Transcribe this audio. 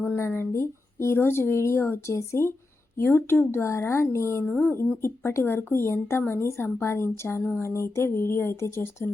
ఉన్నానండి. ఈరోజు వీడియో వచ్చేసి యూట్యూబ్ ద్వారా నేను ఇప్పటి వరకు ఎంత మనీ సంపాదించాను అని అయితే వీడియో అయితే చేస్తున్నాను.